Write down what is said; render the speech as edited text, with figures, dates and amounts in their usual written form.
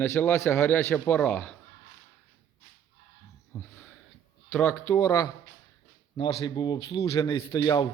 Почалася гаряча пора. Трактора наш був обслужений, стояв.